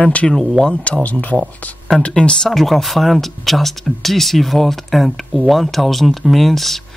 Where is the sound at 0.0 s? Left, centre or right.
Left.